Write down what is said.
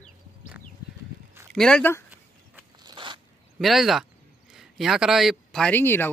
मिराज दा, मिराज दा, यहाँ करा ये फायरिंग ही।